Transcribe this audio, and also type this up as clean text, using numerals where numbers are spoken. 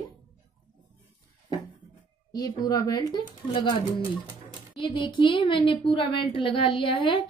ये पूरा बेल्ट लगा दूंगी। ये देखिए मैंने पूरा बेल्ट लगा लिया है।